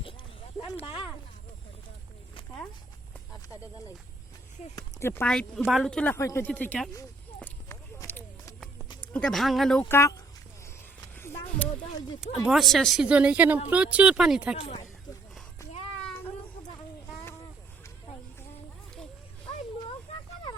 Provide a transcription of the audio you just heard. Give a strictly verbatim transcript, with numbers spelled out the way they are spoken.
Pipe বালু তোলা হয় নদী থেকে। এটা ভাঙা নৌকা। বর্ষার সিজনে এখানে প্রচুর পানি থাকে।